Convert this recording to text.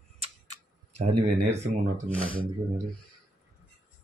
కానీ నీరసంగా ఉన్నట్టుంది నాకు, ఎందుకు మరి?